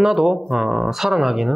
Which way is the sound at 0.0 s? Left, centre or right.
Centre.